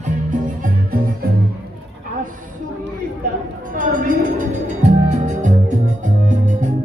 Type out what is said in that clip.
Azuquita, mami.